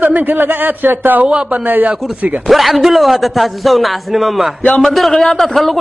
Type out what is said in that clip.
Ninkii laga eed sheegtaahu waa banneeyaa kursiga. War Cabdullow, hadda taasi sow nacasnimo maaha? Yaa madirqiyaa dadka lagu.